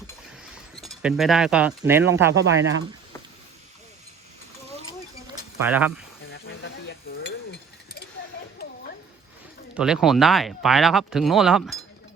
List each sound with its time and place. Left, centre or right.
0.8 s speech: centre
2.3 s speech: right
5.5 s speech: centre
9.7 s speech: centre